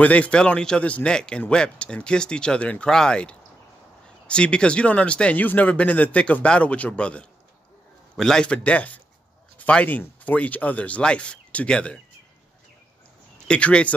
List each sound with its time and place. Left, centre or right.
0.0 s speech: left
13.5 s speech: centre